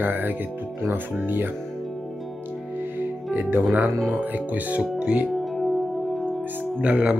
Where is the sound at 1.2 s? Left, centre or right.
Right.